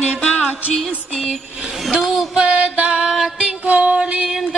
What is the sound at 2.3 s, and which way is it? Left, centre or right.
Music, right.